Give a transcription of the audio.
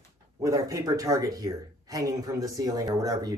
With our paper target here, hanging from the ceiling or whatever you